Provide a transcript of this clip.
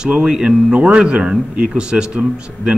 Slowly in northern ecosystems than